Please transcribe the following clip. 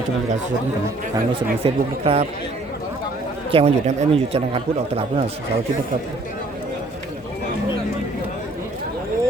ชมบรรยากาศสดๆกันทางในส่วนในเฟซบุ๊กนะครับ แจ้งวันหยุดนะครับแอดมินหยุดจันทร์อังคารพุธออกตลาดพฤหัสศุกร์เสาร์อาทิตย์นะครับ